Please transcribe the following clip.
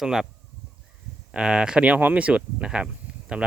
สำหรับ ข้าวเหนียวหอมมิสุดนะครับสำหรับ